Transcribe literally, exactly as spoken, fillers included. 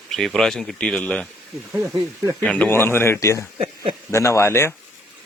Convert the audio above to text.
പക്ഷെ ഈ പ്രാവശ്യം കിട്ടിയില്ലല്ലേ? രണ്ട് മൂന്നെണ്ണത്തിന് കിട്ടിയ. ഇതന്നെ വലയാ.